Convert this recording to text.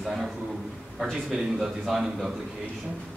Designer who participated in the designing the application.